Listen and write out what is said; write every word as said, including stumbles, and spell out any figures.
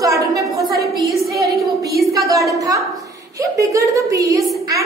Garden में बहुत सारे पीस थे, यानी कि वो पीस का गार्डन था। He picked the peas and